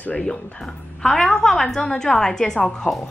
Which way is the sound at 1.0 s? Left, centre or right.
Centre.